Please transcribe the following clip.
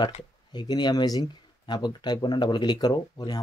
है कि नहीं अमेजिंग। यहाँ पर टाइप करना, डबल क्लिक करो और यहाँ।